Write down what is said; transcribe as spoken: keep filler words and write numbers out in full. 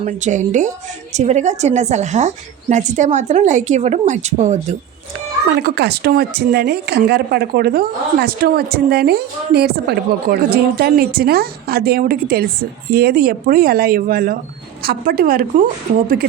Comment చేయండి. చివరిగా చిన్న సలహా, నచ్చితే మాత్రం లైక్ ఇవ్వడం మర్చిపోవద్దు. మనకు కష్టం వచ్చిందని కంగారు పడకూడదు, నష్టం వచ్చిందని నీరస పడిపోకూడదు. జీవితాన్ని ఇచ్చిన ఆ దేవుడికి తెలుసు ఏది ఎప్పుడు ఎలా ఇవ్వాలో. అప్పటి వరకు ఓపిక.